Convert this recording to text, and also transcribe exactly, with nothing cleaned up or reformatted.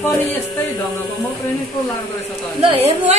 पनि यस्तै ढङ्गको मात्रै नै पो लाग्दो रहेछ त। ल हेर्नु।